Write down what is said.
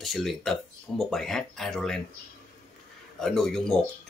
Ta sẽ luyện tập với một bài hát Ireland. Ở nội dung 1.